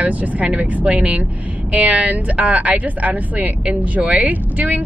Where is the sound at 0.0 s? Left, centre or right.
Right.